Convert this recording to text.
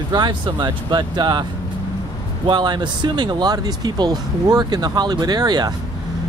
Drive so much, but while I'm assuming a lot of these people work in the Hollywood area,